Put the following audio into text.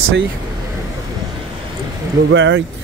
See? Blueberry.